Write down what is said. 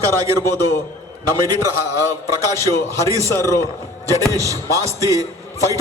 ಆಗಿರ್ಬೋದು, ನಮ್ಮ editor Prakash, Hari sir, Jadesh, Masti, fight.